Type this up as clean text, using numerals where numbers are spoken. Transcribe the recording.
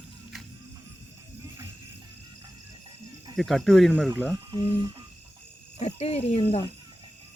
ஏ, கட்டு வரியன் மாதிரி இருக்குல்ல? ம், கட்டு விரியன் தான்.